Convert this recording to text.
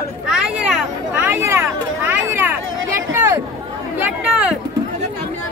1000 1000 1000 800 800.